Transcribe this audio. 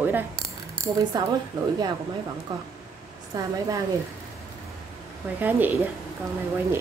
Đây, một bên sóng ấy, lưỡi gào của máy vẫn còn. Xa máy 3.000. Quay khá nhẹ nha, con này quay nhẹ.